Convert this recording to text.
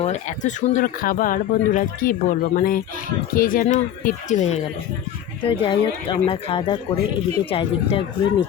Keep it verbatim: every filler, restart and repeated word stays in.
এত সুন্দর খাবার বন্ধুরা, কি বলবো, মানে কে যেন তৃপ্তি হয়ে গেল। তো যাই হোক, আমরা খাওয়া দাওয়া করে এদিকে চারিদিকটা ঘুরে নিচ্ছি।